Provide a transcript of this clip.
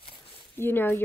You know,